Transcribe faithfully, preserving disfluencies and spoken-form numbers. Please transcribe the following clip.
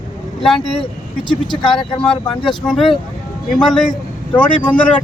ఇలాంటి పిచ్చి పిచ్చి కార్యక్రమాలు బంద్ చేసుకుని మిమ్మల్ని తోడి బొందలు.